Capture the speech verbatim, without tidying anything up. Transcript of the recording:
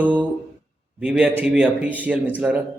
B V R T V official మిత్రులారా.